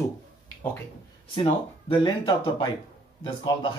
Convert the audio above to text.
2. Okay. See now the length of the pipe, that's called the